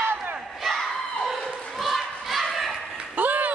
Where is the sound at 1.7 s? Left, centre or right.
Centre.